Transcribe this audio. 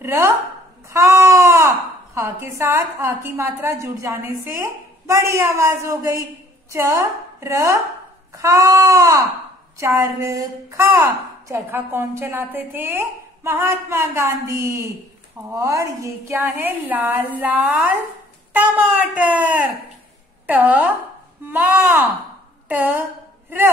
र खा, खा के साथ आ की मात्रा जुड़ जाने से बड़ी आवाज हो गई। च र खा, चरखा। चरखा कौन चलाते थे? महात्मा गांधी। और ये क्या है? लाल लाल टमाटर। ट मा ट र।